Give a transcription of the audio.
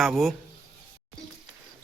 Abo.